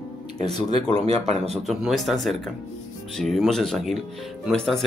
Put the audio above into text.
El sur de Colombia para nosotros no es tan cerca. Si vivimos en San Gil, no es tan cerca.